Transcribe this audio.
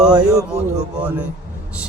মধুবনে।